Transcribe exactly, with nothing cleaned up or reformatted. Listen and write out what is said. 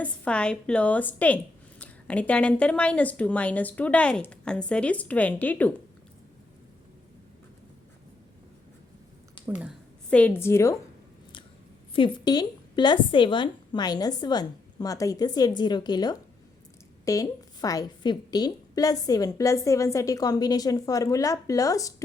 Five plus ten आणि त्यानंतर minus two minus two direct answer is twenty two. पुन्हा set zero, fifteen plus seven minus one. मग आता इथे set zero केलं, ten five fifteen plus seven, plus सेवनसाठी combination formula plus.